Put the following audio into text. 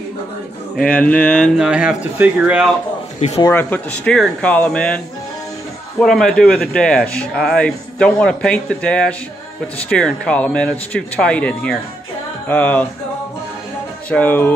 And then I have to figure out, before I put the steering column in, what I'm going to do with the dash. I don't want to paint the dash with the steering column in. It's too tight in here. So